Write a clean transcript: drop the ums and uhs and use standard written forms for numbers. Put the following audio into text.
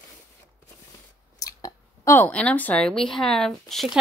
Oh, and I'm sorry, we have